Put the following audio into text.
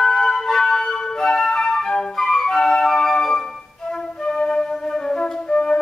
(no speech)